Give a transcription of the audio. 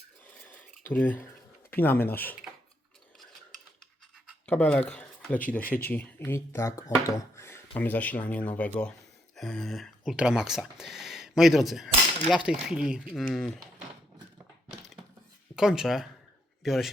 który wpinamy nasz kabelek, leci do sieci i tak oto mamy zasilanie nowego Ultramaxa. Moi drodzy, ja w tej chwili kończę, biorę się.